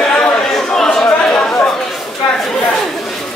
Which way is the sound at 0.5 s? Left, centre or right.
Centre.